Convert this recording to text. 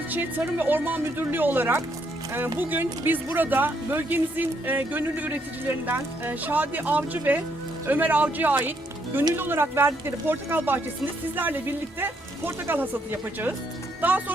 İlçe Tarım ve Orman Müdürlüğü olarak bugün biz burada bölgemizin gönüllü üreticilerinden Şadi Avcı ve Ömer Avcı'ya ait gönüllü olarak verdikleri portakal bahçesinde sizlerle birlikte portakal hasatı yapacağız. Daha sonra